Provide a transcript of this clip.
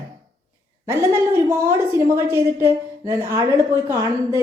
നല്ല നല്ല ഒരുപാട് സിനിമകൾ ചെയ്തിട്ട് ആളുകൾ പോയി കാണുന്നത്.